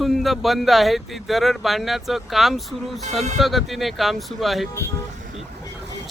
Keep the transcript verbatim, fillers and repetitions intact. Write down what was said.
बंद आहे. ती दरड बांधण्याचं काम सुरू, संत गतीने काम सुरू आहे.